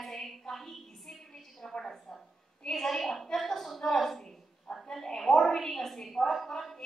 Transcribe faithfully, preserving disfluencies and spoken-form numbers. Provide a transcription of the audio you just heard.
काही घिसेपिटे चित्रपट असतात, ते जरी अत्यंत सुंदर असले, अत्यंत अवॉर्ड विनिंग असले, परत परत.